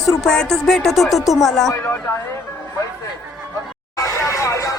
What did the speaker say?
रुपयातच भेटत होतो तुम्हाला.